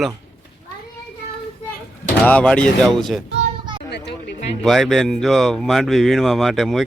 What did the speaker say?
હા, વાડીએ જવું છે. ભાઈ બેન જો માંડવી વીણવા માટે.